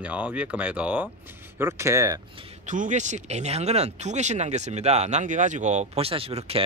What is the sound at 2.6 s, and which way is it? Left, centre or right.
Speech, right.